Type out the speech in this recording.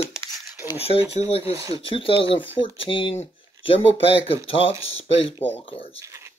I will show you like this is a 2014 jumbo pack of Topps baseball cards.